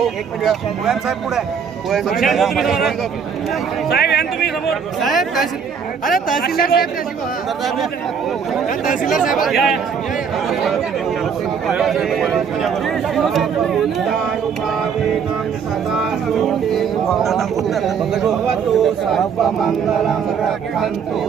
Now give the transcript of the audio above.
साहेब पुढे. साहेब या तुम्ही समोर. साहेब, अरे तहसीलदार साहेब, तहसीलदार साहेब. या.